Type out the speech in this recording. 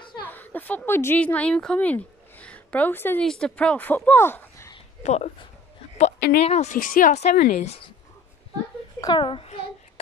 The football G's not even coming. Bro says he's the pro of football. But in reality, CR7 is. Car.